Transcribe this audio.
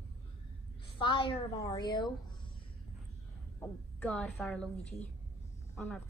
Fire Mario. Oh God, Fire Luigi. I'm not.